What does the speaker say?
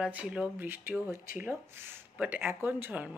ছিল, বৃষ্টিও হচ্ছিল, বাট এখন ঝলমল।